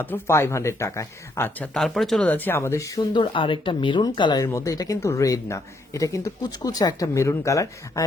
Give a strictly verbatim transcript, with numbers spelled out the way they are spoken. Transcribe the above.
মাত্র five hundred টাকায়। আচ্ছা, তারপরে চলে যাচ্ছি আমাদের সুন্দর আরেকটা মেরুন কালারের মধ্যে। এটা কিন্তু রেড না, এটা কিন্তু কুচকুচে একটা মেরুন কালার।